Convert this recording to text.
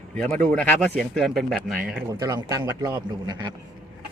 เดี๋ยวมาดูนะครับว่าเสียงเตือนเป็นแบบไหนนะครับผมจะลองตั้งวัดรอบดูนะครับ